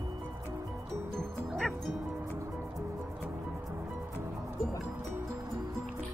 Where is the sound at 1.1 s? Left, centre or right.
Centre.